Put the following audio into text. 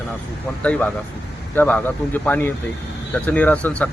असो, कोणताही भाग असो, त्या भागातून जे पाणी येते त्याचं निरासन.